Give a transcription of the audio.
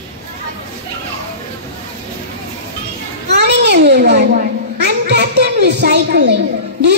Morning everyone. I'm Captain Recycling. Do